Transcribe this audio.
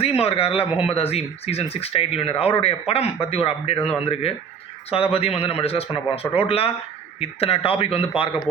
Azeem அவர்காரில் Mohammed Azeem season 6 title winner, அவருடைய படம் பற்றி ஒரு அப்டேட் வந்து வந்திருக்கு. ஸோ அதை பற்றியும் வந்து நம்ம டிஸ்கஸ் பண்ண போகிறோம். ஸோ டோட்டலாக இத்தனை டாபிக் வந்து பார்க்க.